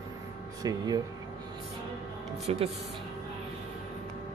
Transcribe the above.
See you. See this.